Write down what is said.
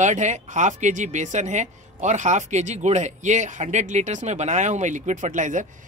Curd है, half kg बेसन है और हाफ kg गुड़ है। ये 100 लीटर्स में बनाया हूँ मैं लिक्विड फर्टिलाइज़र।